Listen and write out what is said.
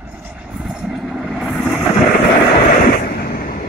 (no speech)